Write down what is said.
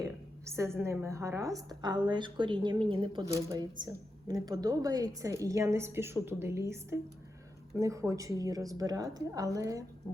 Все з ними гаразд, але ж коріння мені не подобається. Не подобається, і я не спішу туди лізти, не хочу її розбирати, але.